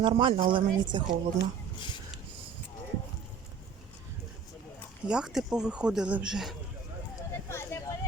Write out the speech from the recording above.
Нормально, але мені це холодно. Яхти повиходили вже.